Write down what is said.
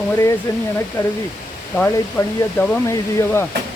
குமரேசன் எனக் கருதி தாளை பணிய தவம் எய்தியவா.